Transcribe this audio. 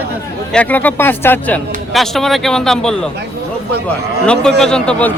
1,05,000 চাচ্ছেন। কাস্টমাররা কেমন দাম বললো? 90 পর্যন্ত বলছে।